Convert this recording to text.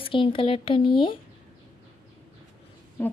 Skin কালারটা নিয়ে।